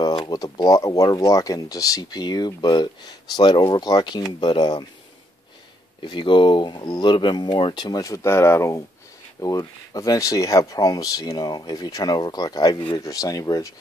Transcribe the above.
With a water block and just CPU, but slight overclocking. But if you go a little bit more too much with that, it would eventually have problems, you know, if you're trying to overclock IvyBridge or Sandy Bridge.